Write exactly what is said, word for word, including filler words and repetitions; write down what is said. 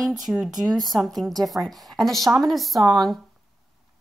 To do something different. And the Shaman of Song